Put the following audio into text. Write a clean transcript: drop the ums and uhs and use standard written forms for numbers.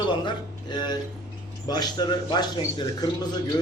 Olanlar baş renkleri kırmızı, göğüs.